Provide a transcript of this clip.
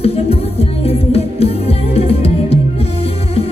จนหมดใจสิเฮ็ดจังใดจะสิได้เป็นแฟ